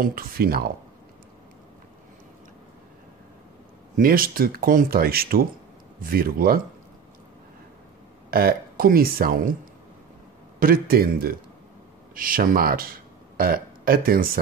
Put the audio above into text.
Neste contexto, a Comissão pretende chamar a atenção.